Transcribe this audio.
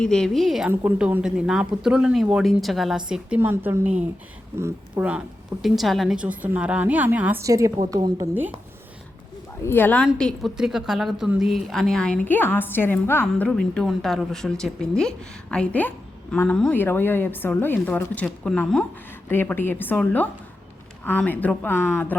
దేవి అనుకుంటూ ఉంటుంది, నా పుత్రులని ఓడించగల శక్తిమంతుణ్ణి పుట్టించాలని చూస్తున్నారా అని ఆమె ఆశ్చర్యపోతూ ఉంటుంది. ఎలాంటి పుత్రిక కలుగుతుంది అని ఆయనకి ఆశ్చర్యంగా అందరూ వింటూ ఉంటారు ఋషులు చెప్పింది. అయితే మనము 20వ ఎపిసోడ్లో ఇంతవరకు చెప్పుకున్నాము. రేపటి ఎపిసోడ్లో ఆమె.